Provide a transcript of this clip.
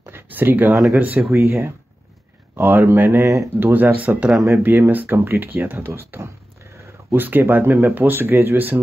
श्री गंगानगर से हुई है और मैंने 2017 में BMS complete किया था दोस्तों। उसके बाद में मैं पोस्ट ग्रेजुएशन